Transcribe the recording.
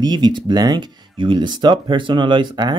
Leave it blank, you will stop personalized ads.